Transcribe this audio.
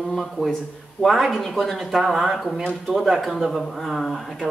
Uma coisa. O Agni, quando ele está lá comendo toda a Khandava, aquela